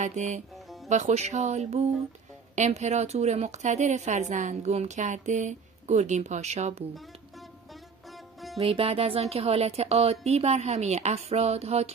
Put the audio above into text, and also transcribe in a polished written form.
و خوشحال بود، امپراتور مقتدر فرزند گم کرده گرگین پاشا بود. وی بعد از آن که حالت عادی بر همه افراد حاکم.